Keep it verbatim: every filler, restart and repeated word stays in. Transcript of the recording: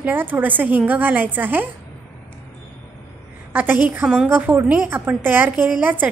आपल्याला थोडंसं हिंग घालायचं आहे. आता ही खमंग फोडणी आपण तयार केलेल्या चटणी.